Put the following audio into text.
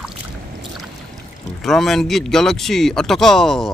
Ultraman Geed Galaxy Ataka.